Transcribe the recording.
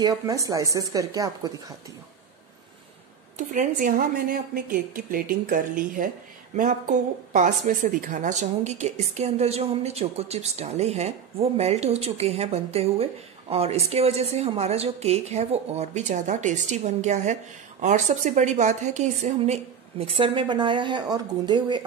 ये अब मैं स्लाइसेस करके आपको दिखाती हूँ। तो फ्रेंड्स, यहाँ मैंने अपने केक की प्लेटिंग कर ली है। मैं आपको पास में से दिखाना चाहूँगी कि इसके अंदर जो हमने चोको चिप्स डाले हैं वो मेल्ट हो चुके हैं बनते हुए, और इसके वजह से हमारा जो केक है वो और भी ज़्यादा टेस्टी बन गया है। और सबसे बड़ी बात है कि इसे हमने मिक्सर में बनाया है और गूंदे हुए।